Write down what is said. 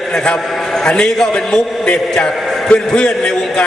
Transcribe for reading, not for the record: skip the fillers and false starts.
นะครับ อันนี้ก็เป็นมุกเด็ดจากเพื่อนๆในวงการ